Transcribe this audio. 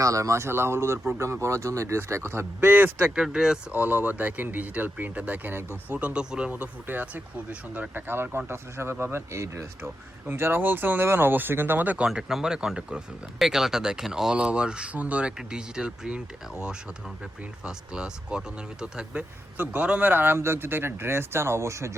Colour মাশাআল্লাহ, হলুদের প্রোগ্রামে পরার জন্য এই ড্রেসটা এক কথা বেস্ট একটা dress. All over দেখেন, ডিজিটাল প্রিন্টটা দেখেন, একদম ফুটন্ত ফুলের মতো ফুটে আছে। খুবই সুন্দর একটা কালার কন্ট্রাস্ট হিসাবে পাবেন এই ড্রেসটাও। এবং যারা হোলসেল নেবেন, অবশ্যই কিন্তু আমাদের কন্ট্যাক্ট নাম্বারে কন্ট্যাক্ট করে ফেলবেন। এই কালারটা দেখেন, অল ওভার সুন্দর একটা ডিজিটাল প্রিন্ট, অসাধারণ একটা print, first class কটনের ভিতর থাকবে। তো গরমের আরামদায়ক যদি একটা ড্রেস চান, অবশ্যই।